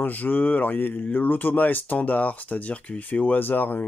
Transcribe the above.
Un jeu, alors l'automa est standard, c'est-à-dire qu'il fait au hasard.